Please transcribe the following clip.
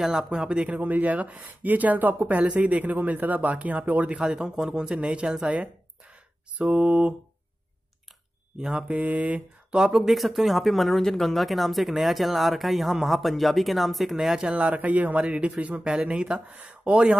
Channel आपको यहाँ पे देखने को मिल जाएगा। ये चैनल तो आपको पहले से ही देखने को मिलता था। बाकी यहाँ पे और दिखा देता हूँ कौन कौन से नए चैनल्स आए हैं। सो यहाँ पे तो आप लोग देख सकते हो, यहाँ पे मनोरंजन गंगा के नाम से एक नया चैनल आ रखा है, यहाँ महापंजाबी के नाम से एक नया चैनल आ रखा है, ये हमारे डीडी फ्रीज में पहले नहीं था। और यहाँ